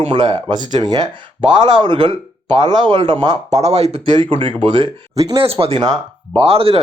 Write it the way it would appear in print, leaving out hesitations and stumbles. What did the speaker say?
ரூமில் வசித்தவங்க. பாலா அவர்கள் பல வருடமாக பட வாய்ப்பு தேடிக்கொண்டிருக்கும் போது விக்னேஷ் பார்த்தீங்கன்னா பாரதி.